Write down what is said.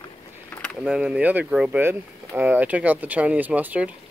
And then in the other grow bed, I took out the Chinese mustard.